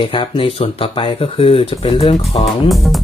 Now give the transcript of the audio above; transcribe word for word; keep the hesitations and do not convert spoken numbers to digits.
ครับ ในส่วนต่อไปก็คือจะเป็นเรื่องของ